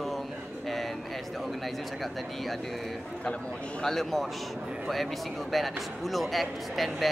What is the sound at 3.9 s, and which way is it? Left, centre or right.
A man's voice, centre.